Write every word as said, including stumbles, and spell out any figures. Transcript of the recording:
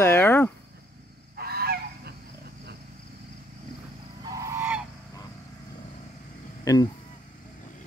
There. And.